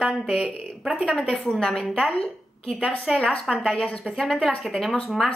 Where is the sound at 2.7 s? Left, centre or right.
Right.